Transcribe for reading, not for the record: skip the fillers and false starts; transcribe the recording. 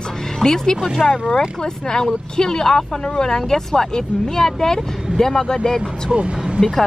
These people drive recklessly and will kill you off on the road. And guess what? If me are dead, them are go dead too. Because